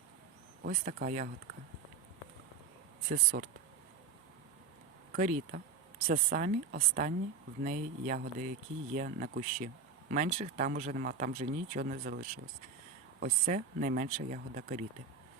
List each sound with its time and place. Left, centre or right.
0.6 s speech: right
3.3 s speech: right
5.1 s speech: right